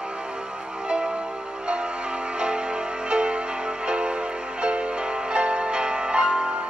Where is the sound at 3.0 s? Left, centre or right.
Right.